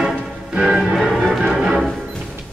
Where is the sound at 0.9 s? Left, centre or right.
Centre.